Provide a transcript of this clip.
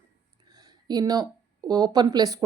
ಇನ್ನು open place.